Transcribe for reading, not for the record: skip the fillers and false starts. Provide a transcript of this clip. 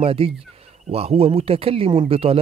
الرمادي وهو متكلم بطلاقة.